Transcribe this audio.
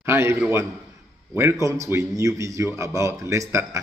Hi everyone, welcome to a new video about Let's Start.